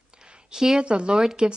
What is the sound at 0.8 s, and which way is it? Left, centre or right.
Speech, right.